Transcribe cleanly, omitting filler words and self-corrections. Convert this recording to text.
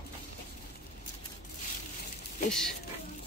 ইস।